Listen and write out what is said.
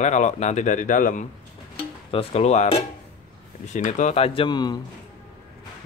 Kalau nanti dari dalam terus keluar, di sini tuh tajam.